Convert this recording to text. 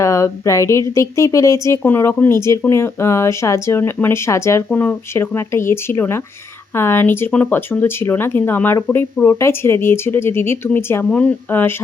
ব্রাইডের দেখতেই পেলে যে কোনো রকম নিজের কোনো সাজানো মানে সাজার কোনো সেরকম একটা ইয়ে ছিল না, নিজের কোনো পছন্দ ছিল না, কিন্তু আমার উপরেই পুরোটাই ছেড়ে দিয়েছিল যে দিদি তুমি যেমন।